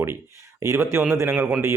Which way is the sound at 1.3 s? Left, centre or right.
Centre.